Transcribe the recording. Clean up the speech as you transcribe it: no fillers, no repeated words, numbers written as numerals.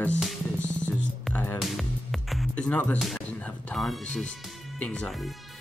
It's just, it's not that I didn't have time, it's just anxiety.